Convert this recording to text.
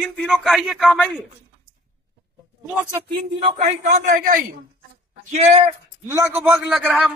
3 दिनों का ही ये काम है, ये 2 से 3 दिनों का ही काम रह गया। ये लगभग लग रहा है।